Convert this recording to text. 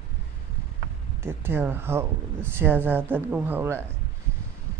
Tiếp theo là hậu xe ra tấn công hậu lại.